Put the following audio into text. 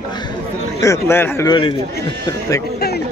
الله يرحم الوالدين.